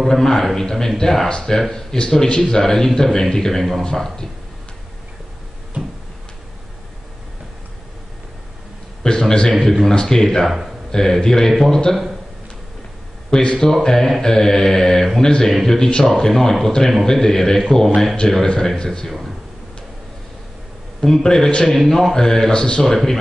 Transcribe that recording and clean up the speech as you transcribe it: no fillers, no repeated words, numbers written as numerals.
Programmare unitamente a Aster e storicizzare gli interventi che vengono fatti. Questo è un esempio di una scheda di report. Questo è un esempio di ciò che noi potremo vedere come georeferenziazione. Un breve cenno, l'assessore prima